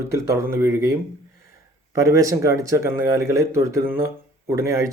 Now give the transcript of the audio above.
തൊഴുത്തിൽ തളർന്നു വീഴുകയും പരവേശം കാണിച്ച കന്നുകാലികളെ തൊഴുത്തിൽ നിന്ന് ഉടനെ അഴിച്ചു.